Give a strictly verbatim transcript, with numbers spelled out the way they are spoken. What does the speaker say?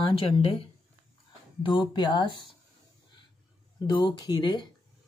पाँच अंडे, दो प्याज, दो खीरे।